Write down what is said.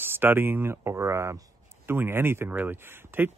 Studying or doing anything really. Take